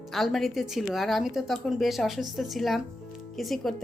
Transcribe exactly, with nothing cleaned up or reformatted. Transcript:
আলমারিতে ছিল। আর আমি তো তখন বেশ অসুস্থ ছিলাম, কিছুই করতে।